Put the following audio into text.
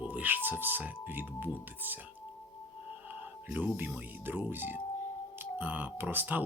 Коли ж це все відбудеться? Любі мої друзі, проста.